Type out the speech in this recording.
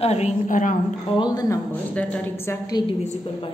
A ring around all the numbers that are exactly divisible by.